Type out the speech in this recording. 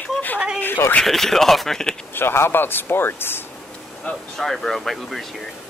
Bye. Okay, get off me. So how about sports? Oh, sorry, bro. My Uber's here.